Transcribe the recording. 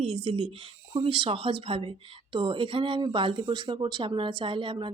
Easily, খুবই সহজভাবে। তো এখানে আমি বালতি পরিষ্কার করছি, আপনারা চাইলে আপনার।